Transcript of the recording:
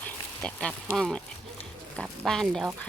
จะกลับห้อง กลับบ้านแล้วค่ะ